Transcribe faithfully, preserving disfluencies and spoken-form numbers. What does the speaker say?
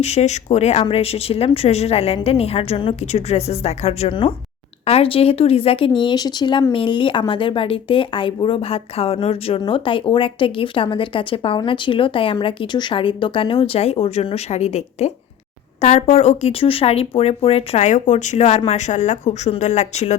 শেষ করে আমরা এসেছিলাম ট্রেজার আইল্যান্ডে নেহার জন্য কিছু ড্রেসেস দেখার জন্য। আর যেহেতু রিজাকে নিয়ে এসেছিলাম মেনলি আমাদের বাড়িতে আইবুড়ো ভাত খাওয়ানোর জন্য, তাই ওর একটা গিফট আমাদের কাছে পাওনা ছিল, তাই আমরা কিছু শাড়ির দোকানেও যাই ওর জন্য শাড়ি দেখতে। তারপর ও কিছু শাড়ি পরে পরে ট্রাইও করছিল আর মাশাআল্লাহ খুব সুন্দর লাগছিল।